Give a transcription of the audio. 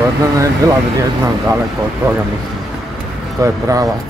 Gordana je bila vrijedna, daleko od toga, mislim. To je pravac.